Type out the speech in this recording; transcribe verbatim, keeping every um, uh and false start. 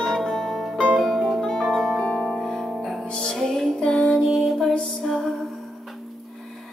시간이 벌써.